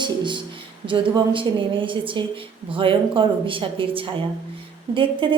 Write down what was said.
শেষ। যদুবংশে নেমে এসেছে ভয়ঙ্কর অভিশাপের ছায়া। দেখতে।